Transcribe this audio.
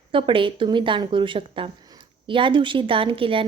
कपडे तुम्ही दान करू शकता. या दिवशी दान केल्याने.